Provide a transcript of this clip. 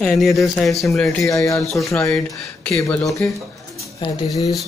And the other side similarity, I also tried cable. Okay, and this is.